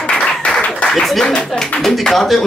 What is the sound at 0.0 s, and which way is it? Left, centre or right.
Applause, left.